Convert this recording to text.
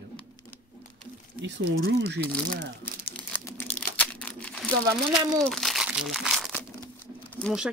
Ils sont rouges et noirs. T'en vas, mon amour. Voilà. Mon chat.